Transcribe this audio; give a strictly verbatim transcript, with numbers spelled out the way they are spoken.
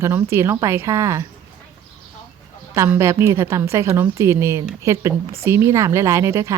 ขนมจีนลงไปค่ะ ตำแบบนี้ถ้าตำใส่ขนมจีนนี่เฮ็ดเป็นสีมีน้ำหลายๆแหน่เด้อค่ะ